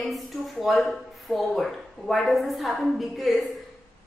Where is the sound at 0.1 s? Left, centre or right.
Centre.